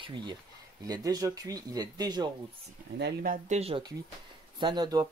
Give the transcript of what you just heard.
Cuire. Il est déjà cuit, il est déjà rôti. Un aliment déjà cuit, ça ne doit